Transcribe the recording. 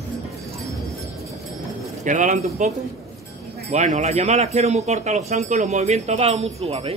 Izquierda adelante un poco. Bueno, las llamadas las quiero muy cortas los zancos y los movimientos bajos muy suaves.